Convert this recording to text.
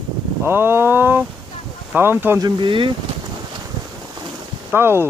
다음 턴 준비. 다운.